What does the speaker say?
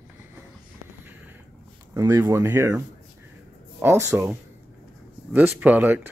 And leave one here. Also, this product